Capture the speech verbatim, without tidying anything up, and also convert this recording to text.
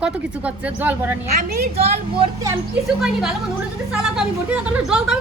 কত কিছু করছে জল ভরা নিয়ে। আমি জল ভরতে আমি কিছু কইনি, ভালো মন্দ উনি যদি চালাতো আমি ভরতে যেতাম না, জল তো আমি।